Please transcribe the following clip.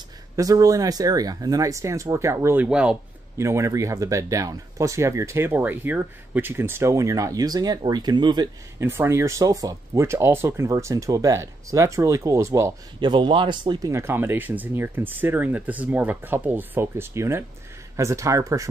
This is a really nice area, and the nightstands work out really well, whenever you have the bed down. Plus you have your table right here, which you can stow when you're not using it, or you can move it in front of your sofa, which also converts into a bed. So that's really cool as well. You have a lot of sleeping accommodations in here, considering that this is more of a couples focused unit. Has a tire pressure